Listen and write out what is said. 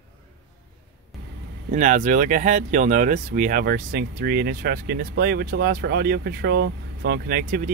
And as we look ahead, you'll notice we have our Sync 3 inch touchscreen display, which allows for audio control, phone connectivity,